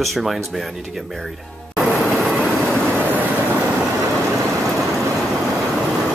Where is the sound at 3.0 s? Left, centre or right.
Right.